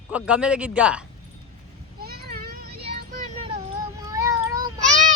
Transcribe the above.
કોઈ ગમે તે ગીત ગા.